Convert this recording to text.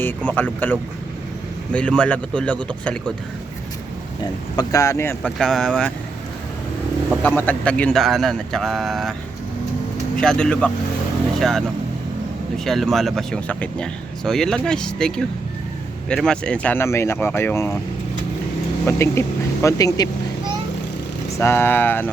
Kumakalog-kalog. May lumalagotok-lagotok sa likod. Yan. Pagka ano yan, pagka matagtag yung daanan at saka masyado lubak, doon siya lumalabas yung sakit niya. So yun lang guys, thank you very much and sana may nakuha kayong konting tip sa ano.